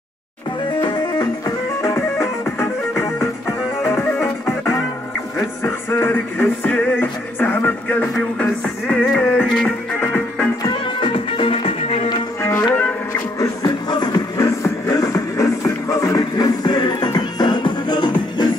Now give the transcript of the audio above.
هز خسارك هزي سهم بقلبي وغزي. هز بخصرك هز هز هز بخصرك هزي.